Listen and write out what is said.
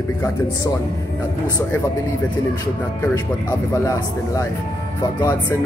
Begotten Son, that whosoever believeth in him should not perish but have everlasting life. For God sent